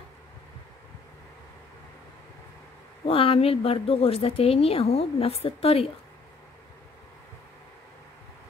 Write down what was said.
واعمل برضو غرزة تاني اهو بنفس الطريقة.